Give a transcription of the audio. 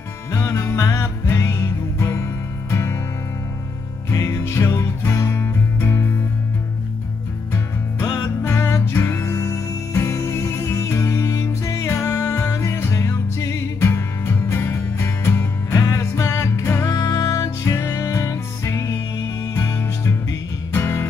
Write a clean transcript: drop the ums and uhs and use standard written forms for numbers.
None of my pain or woe can show through, but my dreams, they aren't as empty as my conscience seems to be.